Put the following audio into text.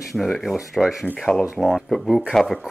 Of the illustration colours line, but we'll cover.